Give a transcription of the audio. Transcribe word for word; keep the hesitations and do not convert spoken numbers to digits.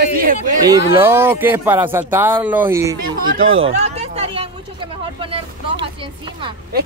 Y bloques para saltarlos y, y, y todo. Bloques estarían mucho que mejor poner dos así encima.